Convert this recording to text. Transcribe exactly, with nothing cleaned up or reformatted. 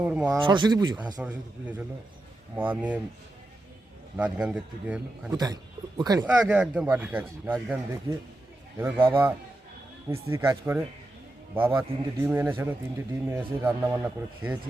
ওর মা সরস্বতী পুজো? হ্যাঁ, সরস্বতী পুজো ছিল। মা মেয়ে নাচ গান দেখতে গিয়ে এলো। কোথায়? ওখানে? আগে একদম বাড়ির কাছে নাচ গান দেখে এবার বাবা মিস্ত্রি কাজ করে, বাবা তিনটে ডিম এনেছিল, তিনটে ডিম এসে রান্না বান্না করে খেয়েছে।